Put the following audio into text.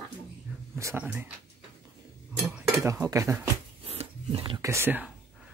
Masak nih. Oh, kita oke dah. Ini guys ya.